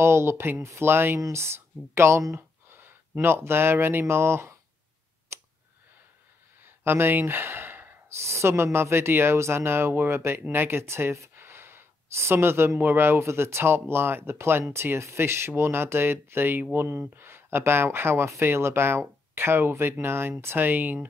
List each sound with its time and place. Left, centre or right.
0.0 s speech: right
5.3 s a sound: right
6.6 s gasp: right
8.2 s speech: right